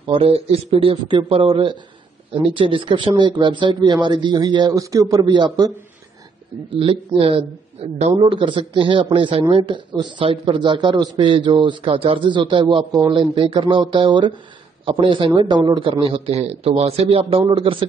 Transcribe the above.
और इस PDF के ऊपर और नीचे डिस्क्रिप्शन में एक वेबसाइट भी हमारी दी हुई है, उसके ऊपर भी आप डाउनलोड कर सकते हैं अपने असाइनमेंट। उस साइट पर जाकर उस पर जो उसका चार्जेस होता है वो आपको ऑनलाइन पे करना होता है और अपने असाइनमेंट डाउनलोड करने होते हैं, तो वहां से भी आप डाउनलोड कर सकते।